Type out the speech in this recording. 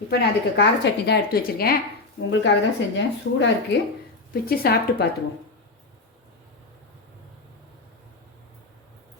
இப்போ நான் அதுக்கு கார சட்னி தான் எடுத்து வச்சுருக்கேன். உங்களுக்காக தான் செஞ்சேன். சூடாக இருக்குது, பிச்சு சாப்பிட்டு பார்த்துருவோம்.